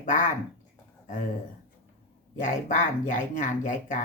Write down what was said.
บ้าน ย้ายบ้านย้ายงานย้ายการ